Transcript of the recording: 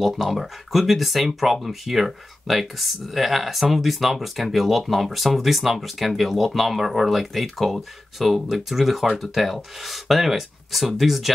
Lot number. Could be the same problem here. Like some of these numbers can be a lot number, some of these numbers can be a lot number or like date code. So like it's really hard to tell. But anyways, so this